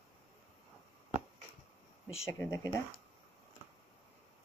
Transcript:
بالشكل ده كده.